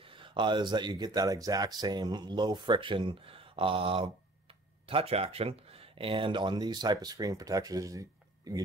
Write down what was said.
is that you get that exact same low friction touch action. And on these type of screen protectors, you